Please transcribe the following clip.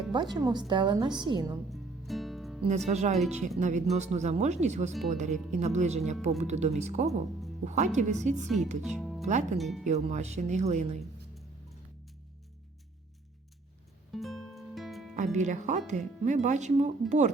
Як бачимо, встелена сіном. Незважаючи на відносну заможність господарів і наближення побуту до міського, у хаті висить світоч, плетений і обмащений глиною. А біля хати ми бачимо борт.